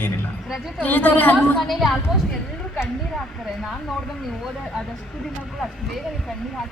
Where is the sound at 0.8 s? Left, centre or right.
Left.